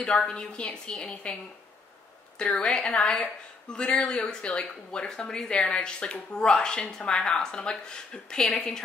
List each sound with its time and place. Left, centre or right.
0.0 s speech: centre
2.4 s speech: centre